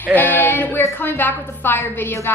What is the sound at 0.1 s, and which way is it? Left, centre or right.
Child singing, left.